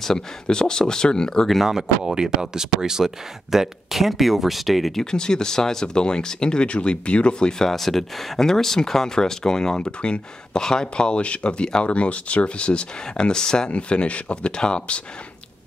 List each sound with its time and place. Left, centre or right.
0.0 s speech: centre
1.6 s speech: centre
5.1 s speech: centre
7.7 s speech: centre
13.7 s speech: left